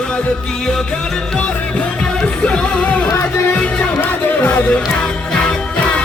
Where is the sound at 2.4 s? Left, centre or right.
Left.